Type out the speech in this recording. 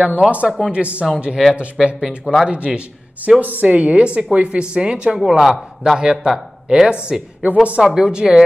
A nossa condição de retas perpendiculares diz, se eu sei esse coeficiente angular da reta S, eu vou saber o de